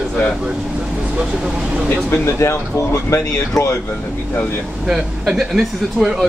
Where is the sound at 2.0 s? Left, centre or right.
Left.